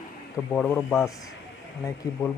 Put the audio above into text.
তো বড় বড় বাস, মানে কি বলবো।